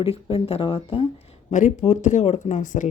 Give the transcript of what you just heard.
ఉడికిపోయిన తర్వాత మరీ పూర్తిగా ఉడకనవసరం.